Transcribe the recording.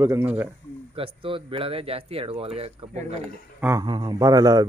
ಹಂಗಂದ್ರೆ ಕಸ್ತು ಬೀಳೋದೇ ಜಾಸ್ತಿ ಎಡಗೋಲ್ಗೆ ಕಬ್ಬು ಗಾಡೀಲಿ. ಹಾಂ ಹಾಂ ಹಾಂ, ಭಾರ ಎಲ್ಲ.